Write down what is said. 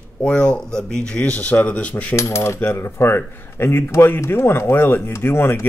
Oil the bejesus out of this machine while I've got it apart. And you do want to oil it, and you do want to get